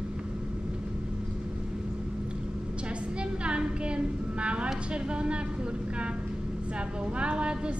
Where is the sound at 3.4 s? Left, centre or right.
Right.